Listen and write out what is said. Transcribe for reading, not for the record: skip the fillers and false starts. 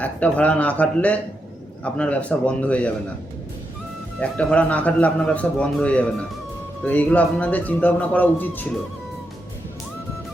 একটা ভাড়া না খাটলে আপনার ব্যবসা বন্ধ হয়ে যাবে না, একটা ভাড়া না খাটলে আপনার ব্যবসা বন্ধ হয়ে যাবে না। তো এইগুলো আপনাদের চিন্তাভাবনা করা উচিত ছিল।